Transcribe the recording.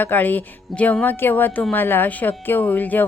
सकाळी जेव्हा केव्हा तुम्हाला शक्य होईल, जेव्हा.